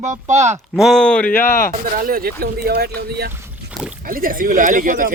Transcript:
બાપા. મોર્યા. અંદર હાલ્યો, જેટલે ઊંધી જવાય એટલે ઊંધી. હાલી જાય શિવલો, હાલી ગયો.